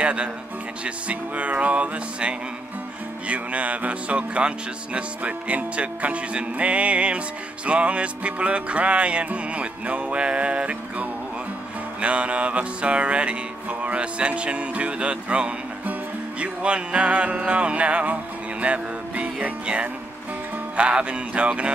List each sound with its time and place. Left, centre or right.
0.0 s speech: centre
15.9 s music: centre
20.7 s speech: centre